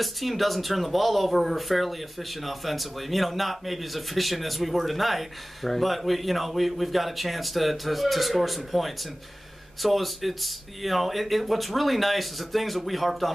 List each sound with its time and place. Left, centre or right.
0.0 s speech: centre